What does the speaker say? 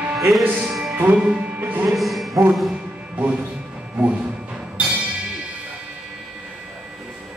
Estudo, mudo, mudo, mudo.